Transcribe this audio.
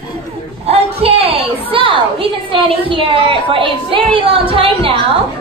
Okay, so we've been standing here for a very long time now.